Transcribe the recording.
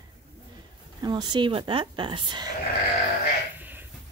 And we'll see what that does.